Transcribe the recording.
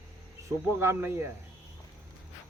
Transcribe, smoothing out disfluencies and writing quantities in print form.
सोपं काम नाही आहे.